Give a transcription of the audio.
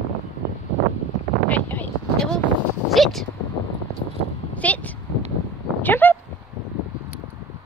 Alright, Nibble, sit. Sit. Jump up.